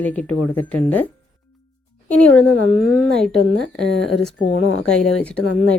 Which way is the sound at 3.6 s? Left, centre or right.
Right.